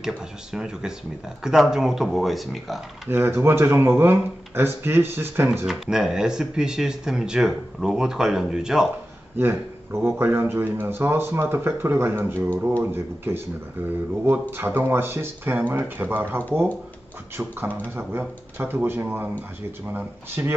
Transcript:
이렇게 봐주셨으면 좋겠습니다. 그 다음 종목도 뭐가 있습니까? 예, 두 번째 종목은 SP 시스템즈. 네, SP 시스템즈 로봇 관련주죠? 예, 로봇 관련주이면서 스마트 팩토리 관련주로 이제 묶여 있습니다. 그 로봇 자동화 시스템을 개발하고 구축하는 회사고요. 차트 보시면 아시겠지만은 12월